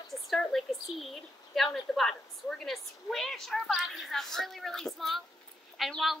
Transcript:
To start like a seed down at the bottom. So we're gonna squish our bodies up really, really small. And while